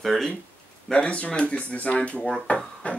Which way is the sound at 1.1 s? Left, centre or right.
Left.